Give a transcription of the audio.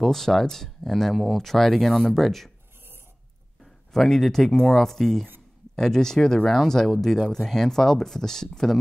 Both sides, and then we'll try it again on the bridge. If I need to take more off the edges here, the rounds, I will do that with a hand file, but for the